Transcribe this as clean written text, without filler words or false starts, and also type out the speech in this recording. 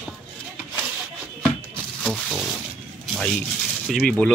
ओहो भाई कुछ भी बोलो।